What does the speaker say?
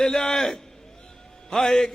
आहेत. हा एक.